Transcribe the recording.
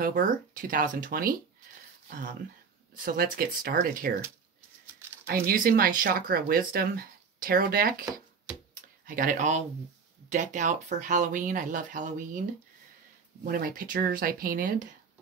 October 2020. So let's get started here. I'm using my Chakra Wisdom Tarot deck. I got it all decked out for Halloween. I love Halloween. One of my pictures I painted.